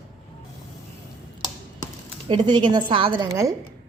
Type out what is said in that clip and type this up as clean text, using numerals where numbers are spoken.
എടുത്തിരിക്കുന്ന സാധനങ്ങൾ: